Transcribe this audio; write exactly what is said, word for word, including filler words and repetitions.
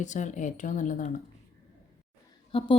ഏറ്റവും നല്ലതാണ്. അപ്പോൾ.